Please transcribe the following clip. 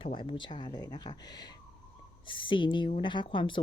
ถวายบูชาเลยนะคะ 4 นิ้วนะคะ ความสูง